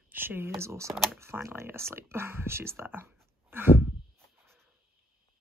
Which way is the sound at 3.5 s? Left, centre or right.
Centre.